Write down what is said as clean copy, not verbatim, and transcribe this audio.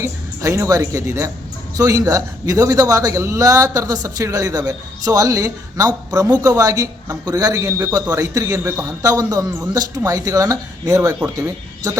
ಹೈನುಗಾರಿಕೆದಿದೆ. So ಹಿಂಗೆ ವಿಧ ವಿಧವಾದ ಎಲ್ಲ ಥರದ ಸಬ್ಸಿಡಿಗಳಿದ್ದಾವೆ. ಸೊ ಅಲ್ಲಿ ನಾವು ಪ್ರಮುಖವಾಗಿ ನಮ್ಮ ಕುರಿಗಾರಿಗೆ ಏನು ಬೇಕು ಅಥವಾ ರೈತರಿಗೆ ಏನು ಬೇಕು ಅಂತ ಒಂದಷ್ಟು ಮಾಹಿತಿಗಳನ್ನು ನೇರವಾಗಿ ಕೊಡ್ತೀವಿ. ಜೊತೆ.